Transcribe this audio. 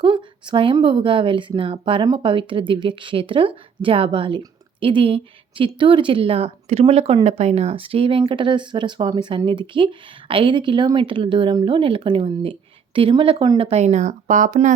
స్వయంభువుగా వెలిసిన పరమ పవిత్ర దివ్యక్షేత్ర జాబాలి. ఇది చిత్తూరు జిల్లా తిరుమల కొండపైన శ్రీ వెంకటేశ్వర స్వామి సన్నిధికి 5 కిలోమీటర్ల దూరంలో నెలకొని ఉంది. తిరుమల కొండపైన పాపనా.